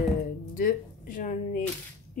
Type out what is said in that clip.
Deux, j'en ai.